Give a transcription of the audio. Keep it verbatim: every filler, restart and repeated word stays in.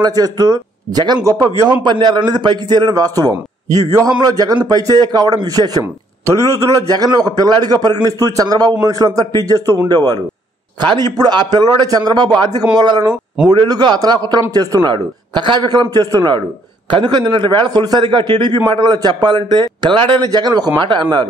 చేస్తూ జగన్ గొప్ప వ్యూహం పన్నారన్నది పైకి తేలిన వాస్తవం. ఈ వ్యూహంలో జగన్ పైచేయ కావడం విశేషం. తొలి రోజుల్లో జగన్ ఒక పిల్లాడిగా పరిగణిస్తూ చంద్రబాబు మనుషులంతా టీజ్ చేస్తూ ఉండేవారు. కానీ ఇప్పుడు ఆ పిల్లోడే చంద్రబాబు ఆర్థిక మూలాలను మూడేళ్లుగా అతలాకుతలం చేస్తున్నాడు, కకావికలం చేస్తున్నాడు. కనుక నిన్నటి వేళ తొలిసారిగా టీడీపీ మాటల్లో చెప్పాలంటే పిల్లాడైన జగన్ ఒక మాట అన్నారు.